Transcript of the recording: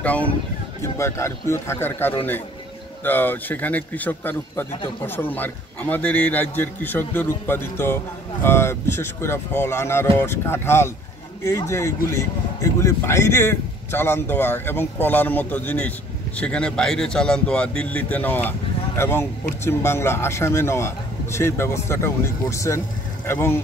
Lockdown কিংবা curfew থাকার কারণে সেখানে কৃষক তার উৎপাদিত ফসল আমাদের এই রাজ্যের কৃষকদের উৎপাদিত বিশেষ করে ফল, আনারস, কাঁঠাল, এই যে এগুলি বাইরে চালান দেওয়া এবং কলার মতো জিনিস সেখানে বাইরে চালান দেওয়া, দিল্লিতে নেওয়া এবং পশ্চিমবাংলা, আসামে নেওয়া, সেই ব্যবস্থাটা উনি করছেন। এবং